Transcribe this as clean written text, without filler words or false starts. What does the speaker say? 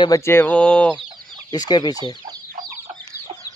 बच्चे वो इसके पीछे।